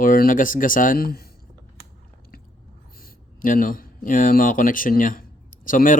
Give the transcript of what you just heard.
Or nagasgasan. Yan o, yung mga connection niya. So meron